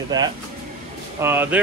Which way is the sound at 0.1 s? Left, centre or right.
Centre.